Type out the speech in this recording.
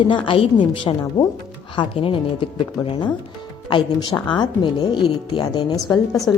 ಇದನ್ನು 5 ನಿಮಿಷ ನಾವು ಹಾಗೇನೆ ನೆನೆಯೋದಕ್ಕೆ ಬಿಟ್ಬಿಡೋಣ. 5 ನಿಮಿಷ ಆದಮೇಲೆ ಈ ರೀತಿ ಅದೇನೆ ಸ್ವಲ್ಪ.